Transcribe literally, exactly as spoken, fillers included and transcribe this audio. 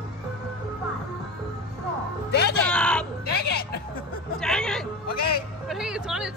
Dang it! Dang it! Dang it! Okay. But hey, it's on its